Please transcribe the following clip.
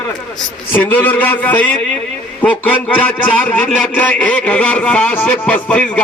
सिंधुदुर्गासहित कोकणच्या 4 जिल्ह्यातल्या 1635.